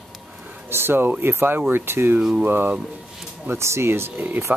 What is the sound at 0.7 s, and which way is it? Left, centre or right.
Speech, right.